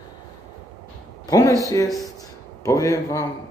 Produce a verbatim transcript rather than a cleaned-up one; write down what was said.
Pomysł jest, powiem wam,